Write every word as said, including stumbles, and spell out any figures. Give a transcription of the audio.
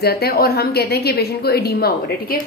जाता है और हम कहते हैं कि पेशेंट को एडीमा हो रहा है, ठीक है।